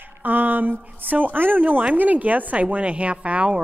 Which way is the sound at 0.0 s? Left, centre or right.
Right.